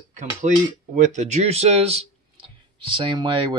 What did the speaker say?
Complete with the juices. Same way with